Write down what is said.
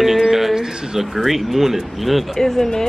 Morning, guys. This is a great morning, you know that? Isn't it?